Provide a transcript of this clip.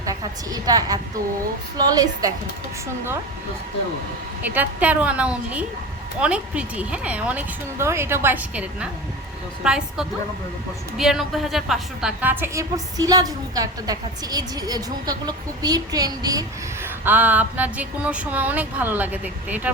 দেখাচ্ছি, এটা এত ফ্ললেস, দেখেন খুব সুন্দর। এটা 13 আনা অনলি, অনেক প্রিটি, হ্যাঁ অনেক সুন্দর। এটা 22 ক্যারেট না? প্রাইস কত? 92,500 টাকা। আচ্ছা, এরপর শিলা ঝুমকা একটা দেখাচ্ছি। এই ঝুমকাগুলো খুবই ট্রেন্ডি, আপনার যে কোনো সময় অনেক ভালো লাগে দেখতে। এটা।